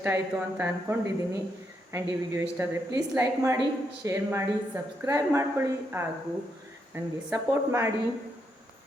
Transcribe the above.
ಆಯಿತು ಅಂತ ಅಂದ್ಕೊಂಡಿದ್ದೀನಿ. ಆ್ಯಂಡ್ ಈ ವಿಡಿಯೋ ಇಷ್ಟ ಆದರೆ ಪ್ಲೀಸ್ ಲೈಕ್ ಮಾಡಿ, ಶೇರ್ ಮಾಡಿ, ಸಬ್ಸ್ಕ್ರೈಬ್ ಮಾಡ್ಕೊಳ್ಳಿ ಹಾಗೂ ನನಗೆ ಸಪೋರ್ಟ್ ಮಾಡಿ.